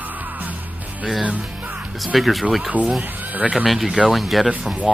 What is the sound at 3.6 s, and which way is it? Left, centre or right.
Speech, centre.